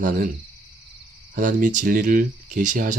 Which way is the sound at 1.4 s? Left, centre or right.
Right.